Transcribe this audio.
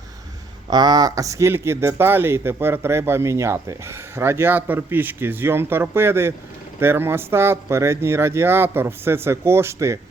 А скільки деталей тепер треба міняти? Радіатор пічки, зйом торпеди, термостат, передній радіатор, все це кошти.